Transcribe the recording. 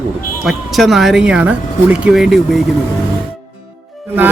പച്ച നാരങ്ങയാണ് പുളിക്ക് വേണ്ടി ഉപയോഗിക്കുന്നത്.